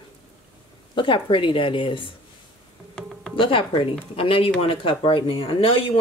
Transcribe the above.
Look how pretty that is. Look how pretty. I know you want a cup right now. I know you